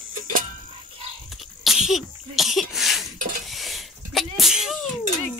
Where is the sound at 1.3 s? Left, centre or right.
Centre.